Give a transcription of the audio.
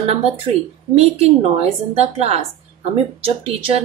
Number 3, making noise in the class. हमें जब teacher